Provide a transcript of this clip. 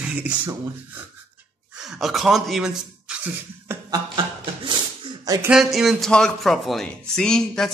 I can't even talk properly. See, that's